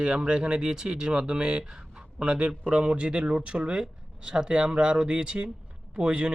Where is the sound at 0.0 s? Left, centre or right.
Right.